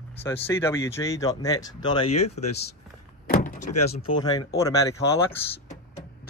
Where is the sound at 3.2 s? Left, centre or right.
Left.